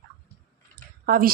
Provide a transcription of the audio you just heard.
ఆ.